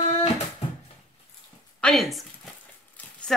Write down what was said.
Onions.